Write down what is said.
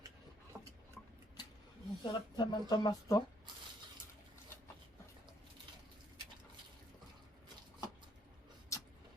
Ang sarap sa Mang Tomas to.